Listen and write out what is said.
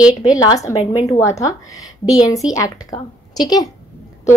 में last amendment हुआ था DNC act का, ठीक है। तो